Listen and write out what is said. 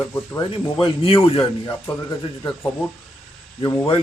করতে পারিনি, মোবাইল নিয়েও যায়নি। আপনাদের কাছে যেটা খবর যে মোবাইল।